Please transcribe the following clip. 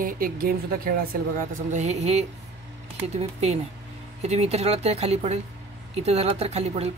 एक गेमसुद्धा खेळला असेल बघा. आता समजा हे तुम्ही पेन आहे, हे तुम्ही इथं ठेवलात तर खाली पडेल, इथं धरला तर खाली पडेल.